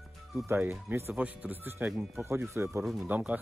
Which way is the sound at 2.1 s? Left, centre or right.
Right.